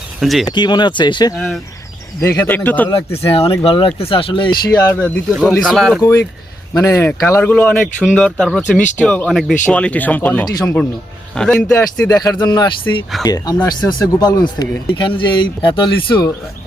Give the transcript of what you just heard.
জি, কি মনে হচ্ছে এসে? একটু তো দেখে তো অনেক ভালো লাগতেছে, হ্যাঁ, অনেক ভালো লাগতেছে আসলে এসি। আর দ্বিতীয়ত লিচুগুলো খুবই মানে কালার গুলো অনেক সুন্দর, তারপর হচ্ছে মিষ্টিও অনেক বেশি, কোয়ালিটি সম্পন্ন। কোয়ালিটি সম্পূর্ণ। কিনতে আসছি, দেখার জন্য আসছি। আমরা আসছি হচ্ছে গোপালগঞ্জ থেকে। এখানে যে এই এত লিচু।